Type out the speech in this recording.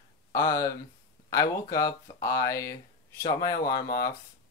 I woke up, I shut my alarm off.